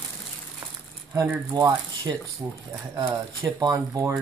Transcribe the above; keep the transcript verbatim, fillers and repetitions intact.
hundred watt chips and uh, chip on board.